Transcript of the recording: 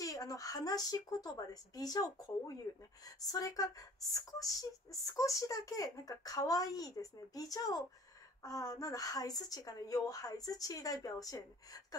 話し言葉です。比较口語ね。それから少し、少しだけ、なんか可愛いですね。比较、なんだ、孩子气かな、有孩子气的表現。